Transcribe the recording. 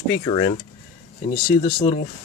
Speaker in, and you see this little